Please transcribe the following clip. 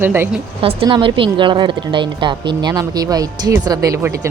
First നമ്മൊരു pink colour എടുത്തിട്ടുണ്ടായിട്ടാ. പിന്നെ നമുക്ക് ഈ വൈറ്റ് ശ്രദ്ധയിൽ.